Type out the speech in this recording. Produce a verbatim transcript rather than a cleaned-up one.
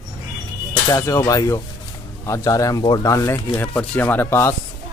तो कैसे हो भाइयों, आज जा रहे हैं हम वोट डालने। ये है पर्ची हमारे पास।